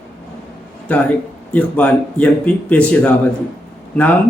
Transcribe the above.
Tariq Iqbal MP பேசியதாவது: நாம்.